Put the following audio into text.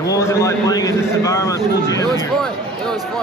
What was it like playing in this environment, full gym? It was fun. It was fun.